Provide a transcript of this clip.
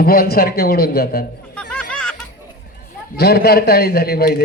Ball सारखे उडून जातात. जोरदार टाळी झाली पाहिजे.